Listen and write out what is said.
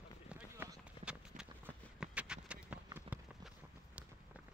Okay, thank you.